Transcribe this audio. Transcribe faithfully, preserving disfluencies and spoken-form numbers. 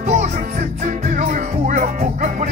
Тоже все дебилы, хуя.